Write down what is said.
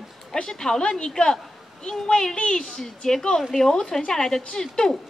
而是讨论一个因为历史结构留存下来的制度。